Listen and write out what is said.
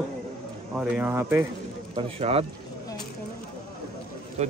और यहाँ पे प्रसाद। तो।